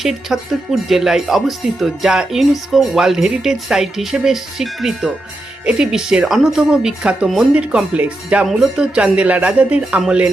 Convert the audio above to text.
ছত্তরপুর জেলায় অবস্থিত, যা UNESCO world heritage site হিসেবে স্বীকৃত। এটি বিশ্বের অন্যতম বিখ্যাত মন্দির কমপ্লেক্স, যা মূলত চান্দেলা রাজাদের আমলে।